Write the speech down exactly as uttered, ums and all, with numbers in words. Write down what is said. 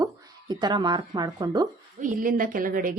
ಈ ಥರ ಮಾರ್ಕ್ ಮಾಡಿಕೊಂಡು ಇಲ್ಲಿಂದ ಕೆಳಗಡೆಗೆ.